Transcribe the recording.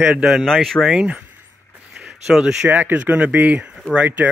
Had a nice rain, so the shack is going to be right there.